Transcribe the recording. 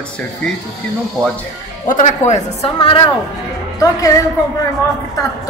Ser feito e o que não pode. Outra coisa, Samaral, tô querendo comprar um imóvel que tá